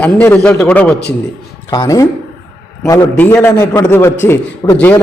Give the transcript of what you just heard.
అన్ని రిజల్ట్ కూడా వచ్చింది. కానీ వాళ్ళు డిఎల్ అనేటువంటిది వచ్చి ఇప్పుడు జేఎల్.